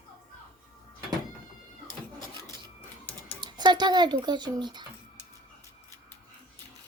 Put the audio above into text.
설탕을 녹여줍니다.